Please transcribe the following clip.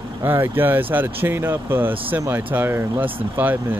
All right guys, how to chain up a semi tire in less than 5 minutes.